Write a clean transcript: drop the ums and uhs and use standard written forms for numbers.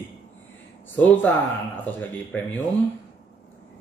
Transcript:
Sultan atau sekali lagi premium.